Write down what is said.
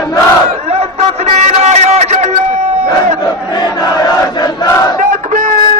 لن تثنينا يا جلاد، لن تثنينا يا جلاد. تكبير.